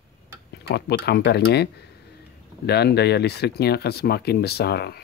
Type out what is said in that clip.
Output ampernya dan daya listriknya akan semakin besar.